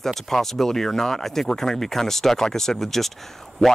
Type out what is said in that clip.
That's a possibility or not. I think we're going to be kind of stuck, like I said, with just